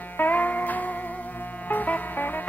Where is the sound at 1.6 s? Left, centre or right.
Left.